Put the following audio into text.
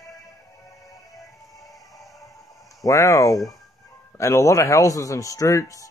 Wow. And a lot of houses and streets.